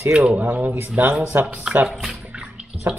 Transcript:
Ang isdang sapsap.